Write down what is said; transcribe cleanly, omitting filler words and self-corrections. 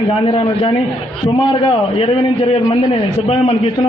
గాంధీనగర్ కానీ సుమారుగా 20 నుంచి 25 మందిని సిబ్బంది మనకి ఇస్తున్నాం.